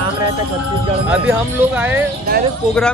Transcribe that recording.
काम रहता है छत्तीसगढ़ में। अभी हम लोग आए डायरेक्ट प्रोग्राम।